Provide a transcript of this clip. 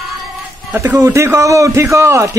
ତାକୁ ଉଠି କହ ବୋ, ଉଠି କହ।